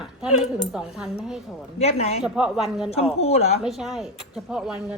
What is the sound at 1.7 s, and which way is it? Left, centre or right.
Speech, left.